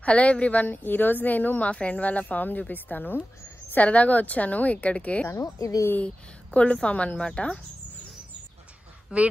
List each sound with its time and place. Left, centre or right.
0.0 s speech: left
5.3 s speech: left
5.9 s speech: left
9.1 s speech: right